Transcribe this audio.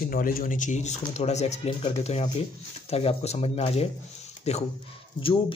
Knowledge होनी चाहिए, जिसको मैं थोड़ा सा एक्सप्लेन कर देता हूँ यहाँ पे ताकि आपको समझ में आ जाए। देखो, जो।